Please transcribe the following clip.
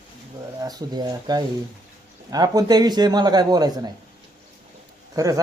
बरं, असू द्या, काय आहे. आपण त्याविषयी मला काय बोलायचं नाही खरं.